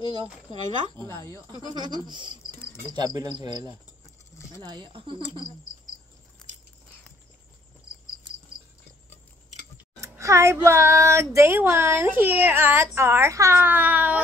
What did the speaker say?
Sino? Si Kayla? Malayo. Hindi, sabi lang si Kayla. Malayo. Hi vlog! Day 1 here at our house!